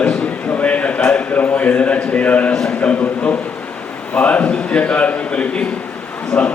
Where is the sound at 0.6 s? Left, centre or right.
Left.